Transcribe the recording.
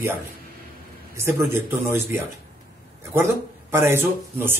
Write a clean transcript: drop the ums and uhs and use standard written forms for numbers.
Viable. Este proyecto no es viable. ¿De acuerdo? Para eso nos